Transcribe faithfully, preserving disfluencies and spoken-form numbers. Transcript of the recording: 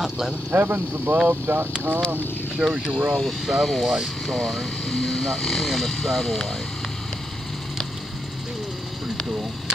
Up, Layla. Heavens above dot com shows you where all the satellites are, and you're not seeing a satellite. Pretty cool.